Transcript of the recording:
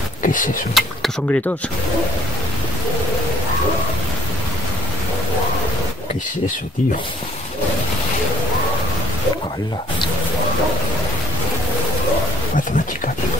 ¿Qué es eso? Estos son gritos. ¿Qué es eso, tío? ¡Hala! Parece una chica, tío.